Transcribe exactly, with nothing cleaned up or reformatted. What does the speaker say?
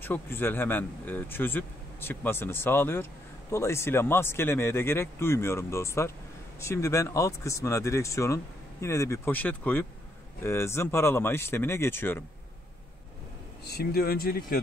Çok güzel hemen çözüp çıkmasını sağlıyor. Dolayısıyla maskelemeye de gerek duymuyorum dostlar. Şimdi ben alt kısmına direksiyonun yine de bir poşet koyup e, zımparalama işlemine geçiyorum. Şimdi öncelikle